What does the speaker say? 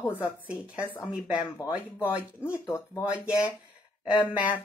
Ahhoz a céghez, amiben vagy, vagy nyitott vagy-e, mert